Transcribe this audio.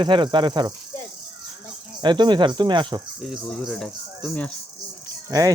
ছাড়ো, তারে ছাড়ো। এই তুমি ছাড়ো, তুমি আসো। এই যে হুজুরে ডাক, তুমি আসো। এই।